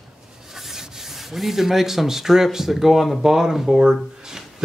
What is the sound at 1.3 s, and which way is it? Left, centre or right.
Speech, centre.